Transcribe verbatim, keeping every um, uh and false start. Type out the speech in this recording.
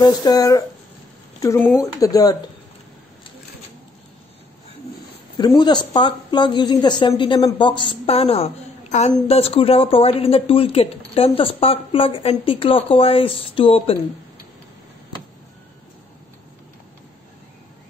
Stir to remove the dirt. Remove the spark plug using the seventeen millimeter box spanner and the screwdriver provided in the toolkit. Turn the spark plug anti-clockwise to open.